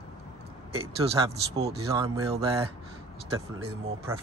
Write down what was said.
It does have the sport design wheel there. It's definitely the more preferable.